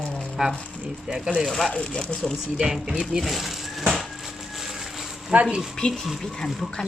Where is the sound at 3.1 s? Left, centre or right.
Centre.